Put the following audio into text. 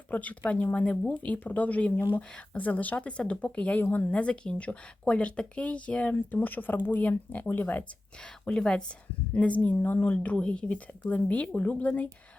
В Project Pan в мене був і продовжує в ньому залишатися, допоки я його не закінчу. Колір такий, тому що фарбує олівець. Олівець незмінно 02 від Glambee, улюблений.